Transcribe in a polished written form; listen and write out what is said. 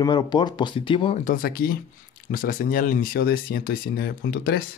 Primero por positivo, entonces aquí nuestra señal inició de 119.3.